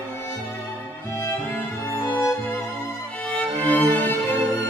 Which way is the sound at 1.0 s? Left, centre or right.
Left.